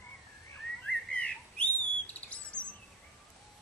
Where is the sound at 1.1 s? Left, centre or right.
Centre.